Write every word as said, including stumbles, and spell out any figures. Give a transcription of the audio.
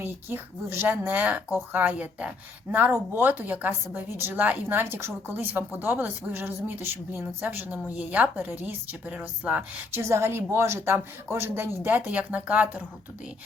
Яких ви вже не кохаєте, на роботу, яка себе віджила, і навіть якщо ви колись вам подобалось, ви вже розумієте, що, блін, ну це вже не моє, я переріс чи переросла, чи взагалі, Боже, там кожен день йдете як на каторгу туди.